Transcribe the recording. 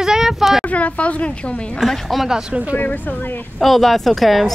I thought it was going to kill me. I'm like, oh my god, it's going to kill me. Sorry, we're so late. Oh, that's okay. I'm